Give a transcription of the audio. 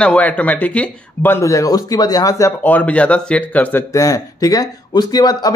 वो ऑटोमेटिक ही बंद हो जाएगा। उसके बाद यहाँ से आप और भी ज़्यादा सेट कर सकते हैं, ठीक है। उसके बाद अब